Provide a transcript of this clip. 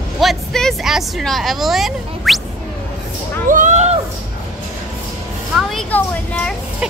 What's this, Astronaut Evelyn? Whoa! Mommy, go in there.